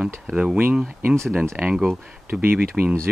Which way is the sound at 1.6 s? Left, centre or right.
Right.